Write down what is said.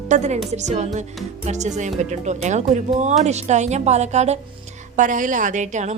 ഇഷ്ടത്തിനനുസരിച്ച് വന്ന് പർച്ചേസ് ചെയ്യാൻ പറ്റും കേട്ടോ. ഞങ്ങൾക്ക് ഒരുപാട് ഇഷ്ടമായി. ഞാൻ പാലക്കാട് വരാഹിൽ ആദ്യമായിട്ടാണ്.